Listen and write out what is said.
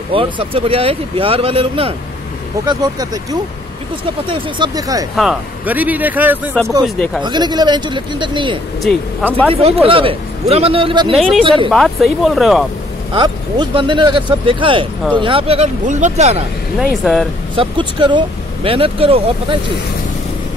और सबसे बढ़िया है कि बिहार वाले लोग ना फोकस बहुत करते हैं। क्यों? क्योंकि उसका पता है, उसने सब देखा है। हाँ, गरीबी देखा है उसने, सब कुछ देखा है। भगने के लिए लेटरिन तक नहीं है जी। हम बात सही बोल रहे हैं, बुरा मानने वाली बात नहीं। नहीं सर, बात सही बोल रहे हो आप। आप उस बंदे ने अगर सब देखा है, हाँ। तो यहाँ पे अगर भूल मत जाना। नहीं सर, सब कुछ करो, मेहनत करो। और पता है चीज,